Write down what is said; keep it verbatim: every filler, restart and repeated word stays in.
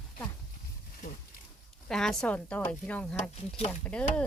ไป ไปหาสอนต่อยพี่น้องหากินเที่ยงไปเด้อ